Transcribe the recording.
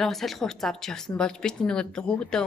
Солих хувцас авч явсан болж би чинь нөгөө хүүхдээ.